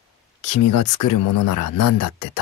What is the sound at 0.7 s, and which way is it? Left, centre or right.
Speech, left.